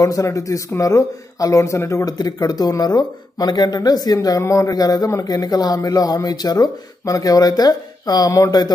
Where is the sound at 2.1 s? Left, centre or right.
Left.